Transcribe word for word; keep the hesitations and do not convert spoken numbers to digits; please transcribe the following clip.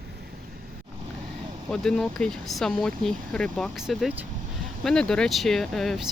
Одинокий самотній рибак сидить. У мене, до речі, е, всі.